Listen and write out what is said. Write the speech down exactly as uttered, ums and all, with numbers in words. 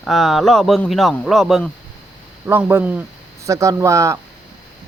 อ่ารอเบิงพี่น้องรอเบิง ลองเบิงสะก่อนว่า